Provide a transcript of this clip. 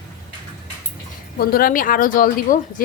বন্ধুরা, আমি আরও জল দিব।